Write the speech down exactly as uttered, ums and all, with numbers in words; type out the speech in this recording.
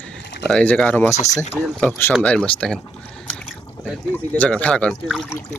এই জায়গায় আরো মাছ আছে। ও সামনে আইড় মাছ দেখেন, জায়গা খারাপ করেন।